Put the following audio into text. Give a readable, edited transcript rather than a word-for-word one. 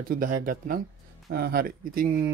10ක් ගත්තා නම් හරි. ඉතින්.